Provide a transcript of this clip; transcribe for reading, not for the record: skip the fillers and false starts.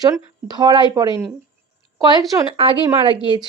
ধরাই পড়েনি, কয়েকজন আগেই মারা গিয়েছে।